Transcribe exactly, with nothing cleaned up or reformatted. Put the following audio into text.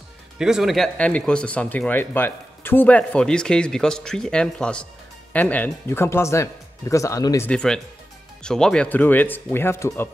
Because we want to get m equals to something, right? But too bad for this case, because three m plus mn, you can't plus them because the unknown is different. So what we have to do is we have to